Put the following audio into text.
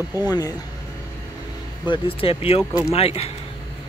Disappointed, but this tapioca might.